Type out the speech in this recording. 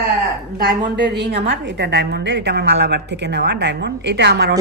ডায়মন্ডের রিং আমার, এটা ডায়মন্ডের, এটা আমার মালাবার থেকে নেওয়া ডায়মন্ড। এটা আমার।